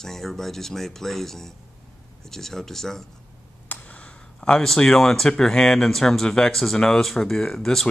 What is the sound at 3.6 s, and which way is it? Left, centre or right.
Clicking, left.